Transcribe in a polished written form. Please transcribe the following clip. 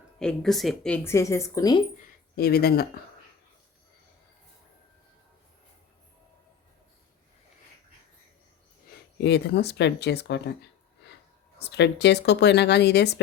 Eggs వేసేసుకుని ఈ విధంగా స్ప్రెడ్ చేసుకోవటం. స్ప్రెడ్ చేసుకోకపోయినా కానీ ఇదే.